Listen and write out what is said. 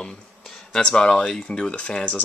That's about all you can do with the fans.